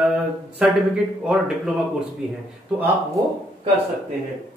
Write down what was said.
Certificate और diploma course भी हैं, तो आप वो कर सकते हैं।